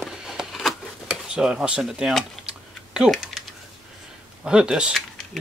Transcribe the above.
So I sent it down. Cool. I heard this.